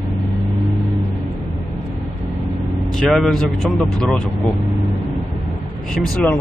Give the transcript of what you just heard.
기어 변속이 좀 더 부드러워졌고 힘 쓰려는.